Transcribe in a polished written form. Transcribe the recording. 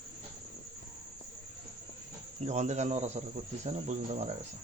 যখন থেকে নড়াচড়া করতেছে না বুঝুন মারা গেছে।